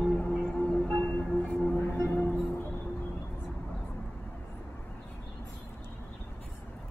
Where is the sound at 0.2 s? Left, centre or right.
Centre.